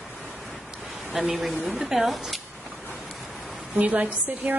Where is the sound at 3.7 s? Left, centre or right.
Right.